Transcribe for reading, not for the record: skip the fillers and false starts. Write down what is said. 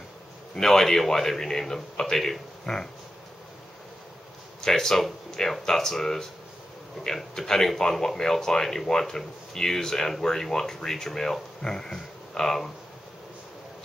No idea why they renamed them, but they do. Okay, so you know, that's a, again, depending upon what mail client you want to use and where you want to read your mail.